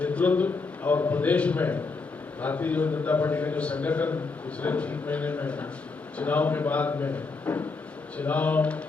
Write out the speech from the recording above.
नेतृत्व और प्रदेश में भारतीय जनता पार्टी का जो संगठन पिछले 3 महीने में चुनाव के बाद में चुनाव।